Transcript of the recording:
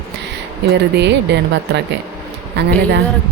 വെറുതെ ഇടുകയാണ് പത്രമൊക്കെ. അങ്ങനെ ഇതാ.